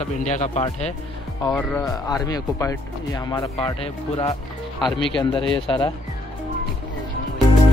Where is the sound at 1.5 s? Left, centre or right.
Centre.